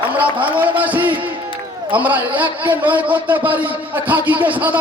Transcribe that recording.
আমরা ভাঙড়বাসী, আমরা এককে নয় করতে পারি আর খাকিকে সাদা।